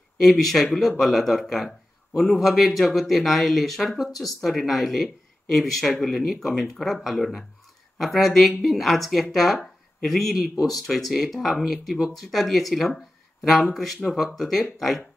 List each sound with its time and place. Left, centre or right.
0.2 s speech: centre